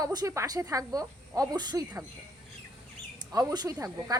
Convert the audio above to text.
অবশ্যই পাশে থাকবো, অবশ্যই থাকবো, অবশ্যই থাকবো। কারণ।